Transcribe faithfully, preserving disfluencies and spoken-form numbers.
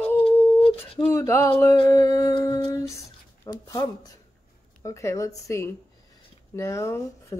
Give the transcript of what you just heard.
Oh, two dollars. I'm pumped. Okay, let's see. Now for